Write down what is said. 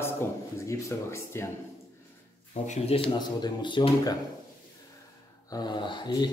С гипсовых стен. В общем, здесь у нас водоэмульсионка и